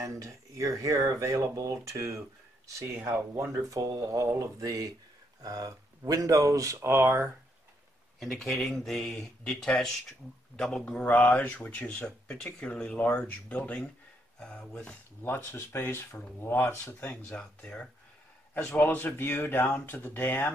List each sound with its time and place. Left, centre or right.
0.0 s speech: right
8.2 s speech: centre
15.2 s speech: left